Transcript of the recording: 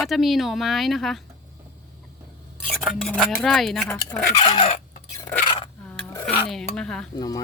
ก็จะมีหน่อไม้นะคะ เป็นหน่อไม้ไร่นะคะ ก็จะเป็นแหนงนะคะ หน่อไม้